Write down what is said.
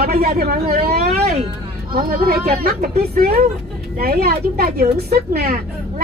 Bây giờ thì mọi người ơi, mọi người có thể chợp mắt một tí xíu để chúng ta dưỡng sức nè.